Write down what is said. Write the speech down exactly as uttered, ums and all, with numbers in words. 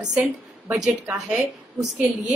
Percent budget का है, उसके लिए।